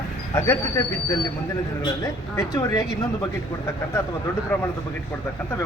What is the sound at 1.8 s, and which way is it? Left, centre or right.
Speech, centre.